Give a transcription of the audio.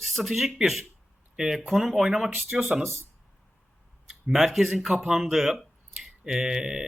Stratejik bir konum oynamak istiyorsanız merkezin kapandığı,